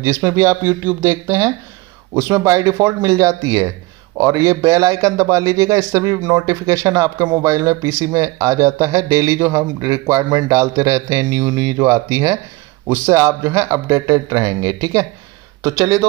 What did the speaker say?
जिसमें भी आप यूट्यूब देखते हैं उसमें बाय डिफ़ॉल्ट मिल जाती है। और ये बेल आइकन दबा लीजिएगा, इससे भी नोटिफिकेशन आपके मोबाइल में, पीसी में आ जाता है। डेली जो हम रिक्वायरमेंट डालते रहते हैं, न्यू न्यू जो आती है, उससे आप जो है अपडेटेड रहेंगे, ठीक है। तो चलिए।